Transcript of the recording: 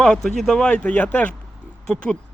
Тоді давайте, я теж.